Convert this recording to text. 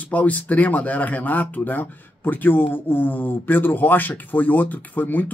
Principal extrema da era Renato, né? Porque o Pedro Rocha, que foi outro que foi muito